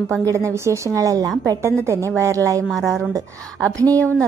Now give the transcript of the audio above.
പങ്കിടുന്ന വിശേഷങ്ങളെല്ലാം പെട്ടെന്ന് തന്നെ വൈറലായി മാറാറുണ്ട്. അഭിനയവും.